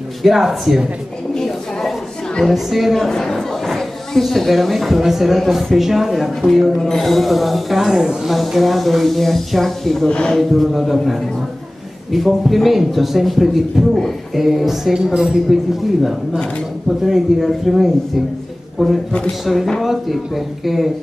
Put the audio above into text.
Grazie. Buonasera, questa è veramente una serata speciale a cui io non ho voluto mancare, malgrado i miei acciacchi che ormai durano da un anno. Mi complimento sempre di più e sembro ripetitiva, ma non potrei dire altrimenti, con il professore Devoti, perché